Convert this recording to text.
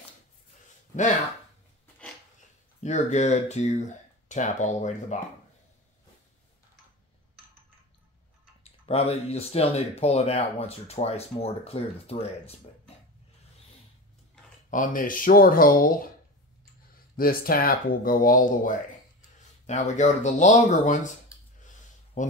Now, you're good to tap all the way to the bottom. Probably you'll still need to pull it out once or twice more to clear the threads, but on this short hole, this tap will go all the way. Now we go to the longer ones. We'll